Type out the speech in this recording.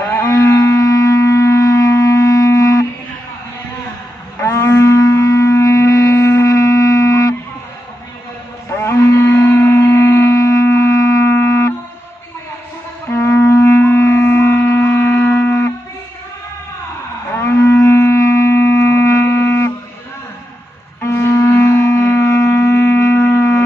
(no speech)